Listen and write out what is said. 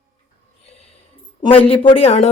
മല്ലിപ്പൊടിയാണ്.